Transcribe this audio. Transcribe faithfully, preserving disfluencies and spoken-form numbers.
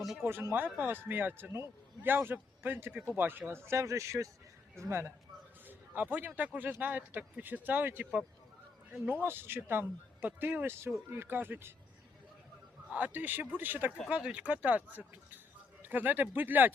Ну, кожен має право сміятися. Ну, я вже, в принципі, побачила, це вже щось з мене. А потім так уже, знаєте, так почесали, типа, нос чи там потилицю і кажуть: "А ти ще будеш", ще так показують, "кататися тут?" Така, знаєте, бидля.